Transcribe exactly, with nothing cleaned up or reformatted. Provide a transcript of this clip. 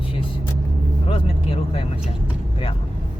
Розмітки рухаємося прямо.